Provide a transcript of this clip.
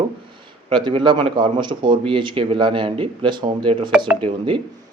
ప్రతి విల్లా మనకు almost 4 BHK విల్లానే అండి. Plus home theatre facility ఉంది.